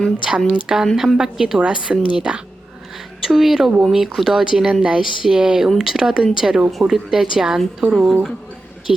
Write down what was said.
잠깐 한 바퀴 돌았습니다. 추위로 몸이 굳어지는 날씨에 움츠러든 채로 고립되지 않도록.